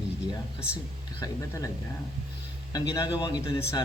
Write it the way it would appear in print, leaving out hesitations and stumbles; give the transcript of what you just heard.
Media kasi kakaiba talaga. Ang ginagawang ito ni Sarah.